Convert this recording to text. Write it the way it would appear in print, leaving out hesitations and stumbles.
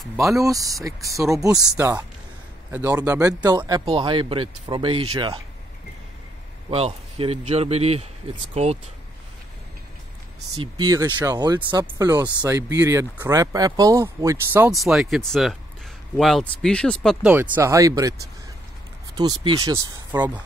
Malus ex robusta, an ornamental apple hybrid from Asia. Well, here in Germany it's called Sibirischer Holzapfel or Siberian crab apple, which sounds like it's a wild species, but no, it's a hybrid of two species from